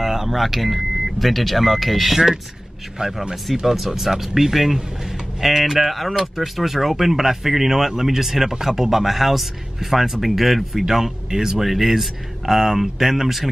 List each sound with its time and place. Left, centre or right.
0.0 s speech: centre
3.0 s speech: right
3.6 s speech: centre
11.2 s speech: centre
11.6 s speech: centre